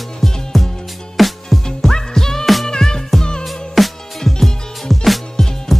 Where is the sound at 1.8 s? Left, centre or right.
Centre.